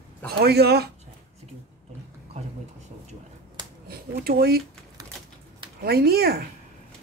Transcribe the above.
คอยเหรอ ใช่ skill ตัวนี้ call จากมือถอด soul จั่ว โอ้โหโจยอะไรเนี่ย